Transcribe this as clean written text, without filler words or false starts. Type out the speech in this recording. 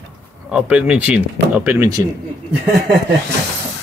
Olha o Pedro mentindo, olha o Pedro mentindo.